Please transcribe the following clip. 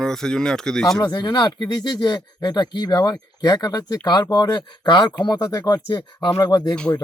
আপনারা সেই জন্য আটকে দিয়েছেন? আমরা সেই জন্য আটকে দিয়েছি যে এটা কি ব্যবহার, কে কাটাচ্ছে, কার পাওয়ারে, কার ক্ষমতাতে করছে, আমরা একবার দেখবো এটা।